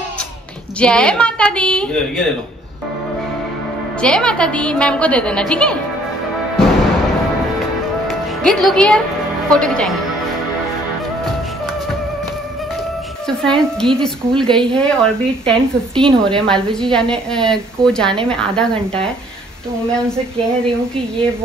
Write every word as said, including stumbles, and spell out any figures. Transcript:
जय माता दी, ये ये ले लो। जय माता दी। मैम को दे देना, ठीक है। गीत look here, photo खिंचाएंगे। So friends, गीत स्कूल गई है और अभी टेन फिफ्टीन हो रहे हैं। मालवीय जी जाने को जाने में आधा घंटा है, तो मैं उनसे कह रही हूँ कि ये।